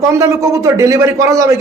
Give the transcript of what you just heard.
কম দামে কবুতর ডেলিভারি করা যাবে?